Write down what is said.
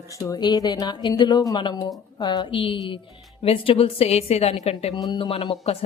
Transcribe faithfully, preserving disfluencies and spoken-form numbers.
ఏదైనా ఇందులో మనము ఈ వెజిటబుల్స్ వేసేదానికంటే ముందు మనం ఒక్కసారి.